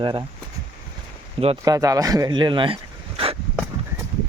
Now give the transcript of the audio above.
जरा जोत काय चाला भेटलेलं नाही.